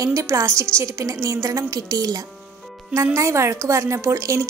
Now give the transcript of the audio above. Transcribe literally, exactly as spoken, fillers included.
എന്റെ പ്ലാസ്റ്റിക് ചെരുപ്പിന് നിയന്ത്രണം കിട്ടിയില്ല. നന്നായി വഴക്കു പറഞ്ഞപ്പോൾ എനിക്ക്.